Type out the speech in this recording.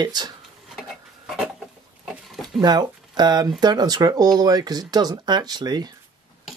Now, don't unscrew it all the way because it doesn't actually.